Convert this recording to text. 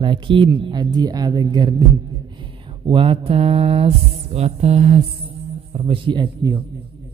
Laakiin haddii aadan gardhin, waa taas, waa taas farmashii aadkiyo.